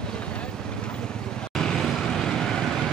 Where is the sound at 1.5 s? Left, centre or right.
Centre.